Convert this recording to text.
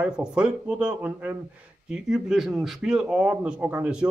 Verfolgt wurde und die üblichen Spielarten des organisierten